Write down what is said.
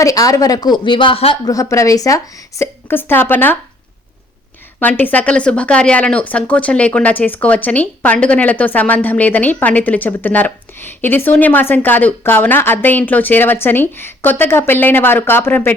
6 వరకు వివాహ, గృహప్రవేశ, శంకుస్థాపన వంటి సకల శుభకార్యాలను సంకోచం లేకుండా చేసుకోవచ్చని, పండుగ నెలతో సంబంధం లేదని పండితులు చెబుతున్నారు. ఇది శూన్యమాసం కాదు, కావున అద్దె ఇంట్లో చేరవచ్చని, కొత్తగా పెళ్లైన వారు కాపురం.